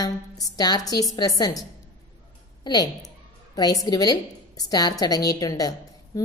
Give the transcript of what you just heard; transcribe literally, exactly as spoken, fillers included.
Starch is present, അല്ലേ? Rice ഗ്രുവലിൽ starch അടങ്ങിയിട്ടുണ്ട്.